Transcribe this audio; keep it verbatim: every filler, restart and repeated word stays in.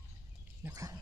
นะคะ